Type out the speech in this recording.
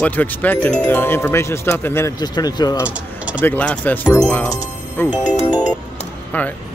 What to expect and information and stuff, and then it just turned into a big laugh fest for a while. Ooh. All right.